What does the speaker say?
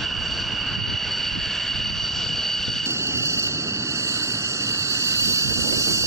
(no speech)